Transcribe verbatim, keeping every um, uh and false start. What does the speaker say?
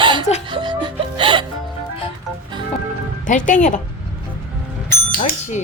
앉아. 발땡 해봐. 옳지.